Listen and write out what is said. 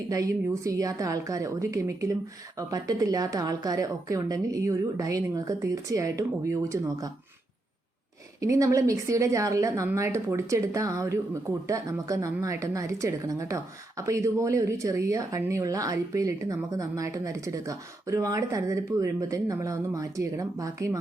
ഡൈയും use ചെയ്യാത്ത ആൾക്കാർ, ഒരു കെമിക്കലും പറ്റത്തില്ലാത്ത ആൾക്കാർ ഒക്കെ ഉണ്ടെങ്കിൽ ഈ ഒരു ഡൈ നിങ്ങൾക്ക് തീർച്ചയായിട്ടും ഉപയോഗിച്ച് നോക്കാം. ഇനി നമ്മൾ മിക്സിയുടെ ജാറിൽ നന്നായിട്ട് പൊടിച്ചെടുത്ത ആ ഒരു കൂട്ട് നമുക്ക് നന്നായിട്ടൊന്ന് അരിച്ചെടുക്കണം കേട്ടോ. അപ്പോൾ ഇതുപോലെ ഒരു ചെറിയ കണ്ണിയുള്ള അരിപ്പയിലിട്ട് നമുക്ക് നന്നായിട്ടൊന്ന് അരിച്ചെടുക്കുക. ഒരുപാട് തരിതരിപ്പ് വരുമ്പോഴത്തേനും നമ്മളതൊന്ന് മാറ്റിയേക്കണം. ബാക്കി.